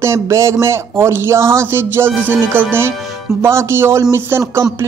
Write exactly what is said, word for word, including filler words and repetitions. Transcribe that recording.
हैं बैग में और यहाँ से जल्दी से निकलते हैं। बाकी all mission complete.